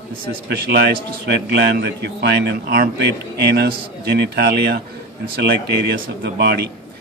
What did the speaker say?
It's a specialized sweat gland that you find in armpit, anus, genitalia, and select areas of the body.